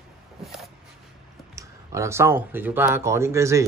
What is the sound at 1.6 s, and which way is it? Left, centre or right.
Speech, centre.